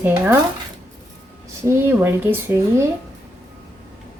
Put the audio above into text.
세요. 시 월계수잎.